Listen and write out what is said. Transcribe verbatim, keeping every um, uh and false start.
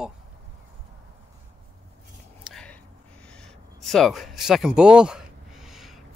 So, second ball.